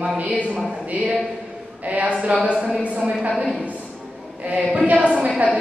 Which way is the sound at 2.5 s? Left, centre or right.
Centre.